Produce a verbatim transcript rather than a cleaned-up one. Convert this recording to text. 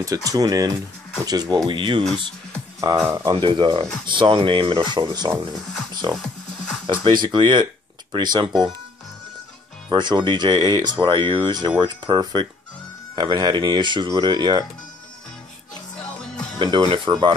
To TuneIn, which is what we use, uh, under the song name, it'll show the song name. So that's basically it. It's pretty simple. Virtual D J eight is what I use. It works perfect. Haven't had any issues with it yet. Been doing it for about